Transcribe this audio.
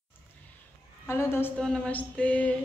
Hello दोस्तों, नमस्ते।